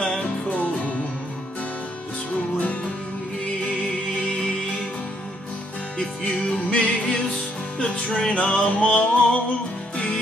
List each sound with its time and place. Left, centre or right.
0.5 s music: left
2.6 s music: left
5.9 s music: centre
7.8 s music: centre
8.6 s music: left